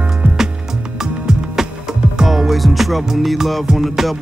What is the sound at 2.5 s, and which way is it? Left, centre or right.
Music, centre.